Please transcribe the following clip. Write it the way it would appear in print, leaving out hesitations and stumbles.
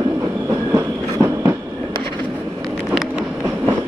(no speech)